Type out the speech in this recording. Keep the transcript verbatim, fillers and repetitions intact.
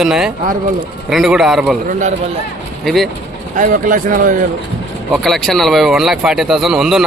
ఉన్నాయి? ఆరు బళ్ళు. రెండు కూడా ఆరు బళ్ళు. రెండు ఆరు బల్లే. ఇవి? అవి ఒక లక్ష నలభై వేలు. ఒక లక్ష నలభై, one lock forty thousand. ಒಂದು.